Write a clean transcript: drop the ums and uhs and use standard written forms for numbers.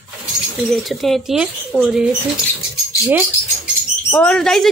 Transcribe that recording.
ये देख सकते हैं ये और एक ये। और गाइस।